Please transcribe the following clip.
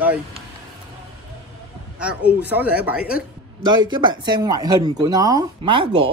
Đây, AU607X. Đây các bạn xem ngoại hình của nó, má gỗ.